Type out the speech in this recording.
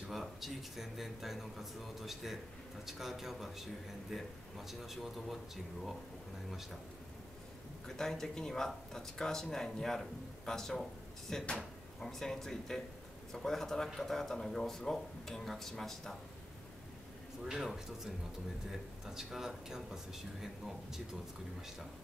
は地域宣伝隊の活動として、立川キャンパス周辺で街の仕事ウォッチングを行いました。具体的には、立川市内にある場所、施設、お店について、そこで働く方々の様子を見学しました。それらを一つにまとめて、立川キャンパス周辺の地図を作りました。